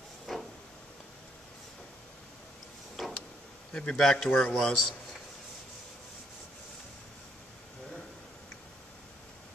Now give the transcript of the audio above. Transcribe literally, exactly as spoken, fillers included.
Maybe back to where it was.